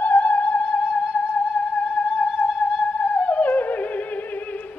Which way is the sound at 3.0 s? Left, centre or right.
Left.